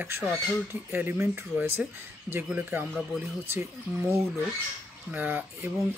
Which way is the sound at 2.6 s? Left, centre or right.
Right.